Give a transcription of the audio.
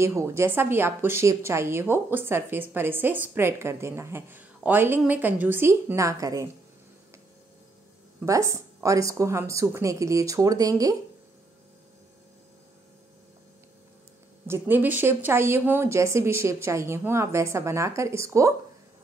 हो, जैसा भी आपको शेप चाहिए हो उस सरफेस पर इसे स्प्रेड कर देना है। ऑयलिंग में कंजूसी ना करें बस। और इसको हम सूखने के लिए छोड़ देंगे। जितने भी शेप चाहिए हो, जैसे भी शेप चाहिए हो, आप वैसा बनाकर इसको।